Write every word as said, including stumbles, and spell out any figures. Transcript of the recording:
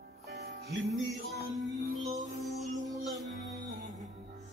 Lim ni om lo lung lam.